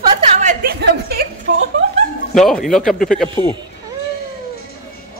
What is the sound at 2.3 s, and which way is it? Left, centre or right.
A man's voice, centre.